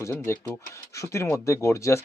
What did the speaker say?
খুঁজেন যে একটু সুতির মধ্যে গর্জিয়াস।